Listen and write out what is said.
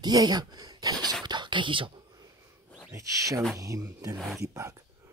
Diego, kyk hierso, Boeta, kyk hierso. Let's show him the ladybug.